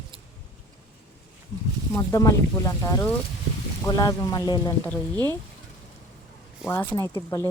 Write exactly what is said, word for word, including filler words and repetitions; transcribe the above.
ముద్ద మల్లె పూలు అంటారు, గులాబీ మల్లెలు అంటారు. ఇవి వాసన అయితే భలే.